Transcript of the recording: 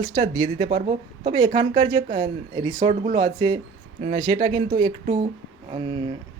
দিয়ে দিতে পারবো। তবে এখানকার যে রিসর্টগুলো আছে সেটা কিন্তু একটু।